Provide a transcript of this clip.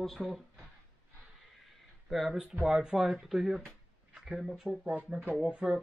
Sådan noget. Der er vist wifi på det her kamera, tror godt, man kan overføre.